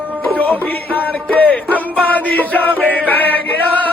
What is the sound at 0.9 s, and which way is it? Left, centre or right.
Music, left.